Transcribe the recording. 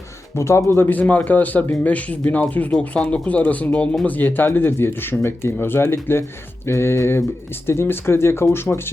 Bu tabloda bizim arkadaşlar 1500-1699 arasında olmamız yeterlidir diye düşünmekteyim. Özellikle istediğimiz krediye kavuşmak için.